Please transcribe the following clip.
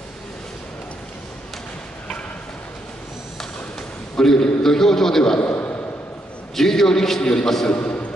これより土俵上では十両力士によります。